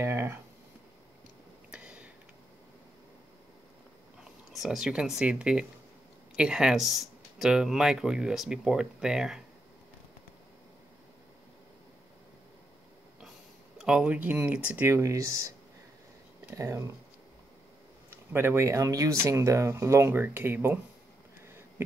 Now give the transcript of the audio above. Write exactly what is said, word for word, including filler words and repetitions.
So as you can see, the it has the micro U S B port there. All you need to do is, um, by the way, I'm using the longer cable.